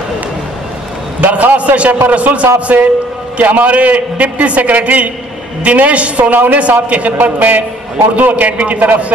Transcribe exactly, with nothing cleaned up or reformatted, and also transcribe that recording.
दरख्वास्त है शहपर रसूल साहब से कि हमारे डिप्टी सेक्रेटरी दिनेश सोनावने साहब की खिदमत में उर्दू अकेडमी की तरफ से।